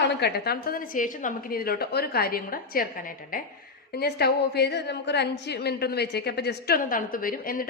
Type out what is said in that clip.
തണുക്കട്ടെ. തണുത്തതിന് ശേഷം നമുക്കിനി ഇതിലോട്ട് ഒരു കാര്യം കൂടെ ചേർക്കാനായിട്ടുണ്ടേ. ഞാൻ സ്റ്റൗ ഓഫ് ചെയ്ത് നമുക്കൊരു 5 മിനിറ്റ് ഒന്ന് വെച്ചേക്കാം. അപ്പോൾ ജസ്റ്റ് ഒന്ന് തണുത്ത് വരും. എന്നിട്ട്